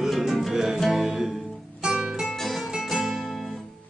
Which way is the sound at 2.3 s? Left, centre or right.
Centre.